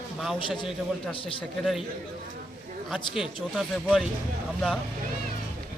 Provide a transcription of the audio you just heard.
মা উষা চ্যারিটেবল ট্রাস্টের সেক্রেটারি। আজকে 4 ফেব্রুয়ারি আমরা।